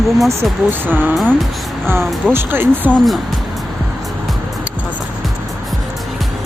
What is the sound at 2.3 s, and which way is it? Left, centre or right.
Speech, right.